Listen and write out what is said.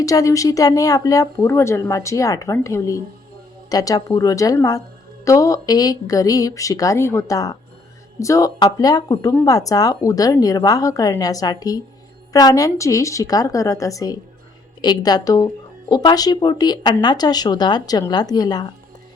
च्या दिवशी त्याने आपल्या पूर्वजन्माची आठवण ठेवली. त्याच्या पूर्वजन्मात तो एक गरीब शिकारी होता, जो आपल्या कुटुंबाचा उदरनिर्वाह करण्यासाठी प्राण्यांची शिकार करत असे. एकदा तो उपाशीपोटी अन्नाच्या शोधात जंगलात गेला.